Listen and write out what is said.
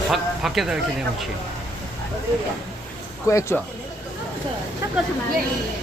밖에다 이렇게 내놓지. 그 액젓. 섞어서 만 원.